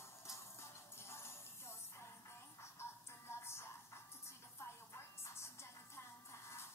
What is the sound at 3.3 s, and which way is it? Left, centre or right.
Music, left.